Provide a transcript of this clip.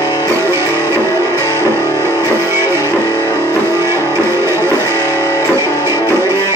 (no speech)